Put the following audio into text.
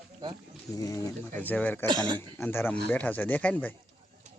મારા ઝવેર કાકાની અંધારામાં બેઠા છે, દેખાય ને ભાઈ?